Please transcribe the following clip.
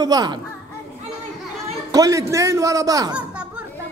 بعض، كل اتنين ورا بعض.